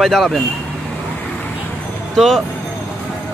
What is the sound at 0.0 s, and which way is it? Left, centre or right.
Speech, centre.